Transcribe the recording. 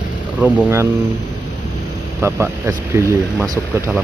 Rombongan Bapak SBY masuk ke dalam.